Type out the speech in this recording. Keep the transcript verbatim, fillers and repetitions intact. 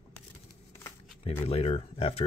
Maybe later after.